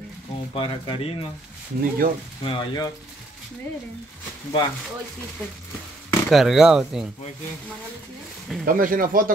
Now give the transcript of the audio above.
Como para Karina. New York. Nueva York. Miren. Va. Hoy sí, pues. Cargado, tío. Hoy sí. Tómese una foto.